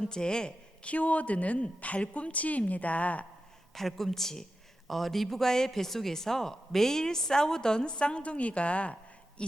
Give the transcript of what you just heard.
번째 키워드는 발꿈치입니다. 발꿈치. 리브가의 뱃속에서 매일 싸우던 쌍둥이가.